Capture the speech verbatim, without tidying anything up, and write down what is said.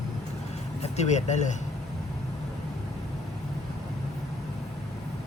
Activate ได้เลย